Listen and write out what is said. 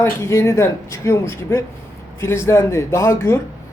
Sanki yeniden çıkıyormuş gibi filizlendi. Daha gür.